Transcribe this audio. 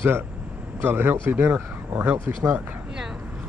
Is that a healthy dinner or a healthy snack? No.